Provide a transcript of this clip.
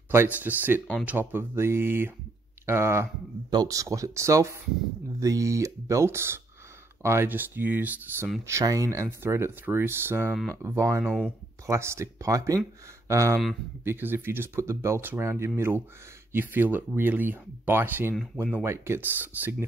Plates just sit on top of the belt squat itself. The belt, I just used some chain and thread it through some vinyl plastic piping, because if you just put the belt around your middle, you feel it really bite in when the weight gets significant.